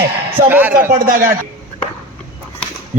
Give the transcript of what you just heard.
समोरचा पडदा गाठ.